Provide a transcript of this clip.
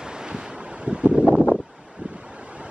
(no speech)